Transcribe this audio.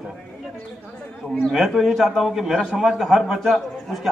तो मैं तो ये चाहता हूँ कि मेरा समाज का हर बच्चा उसके।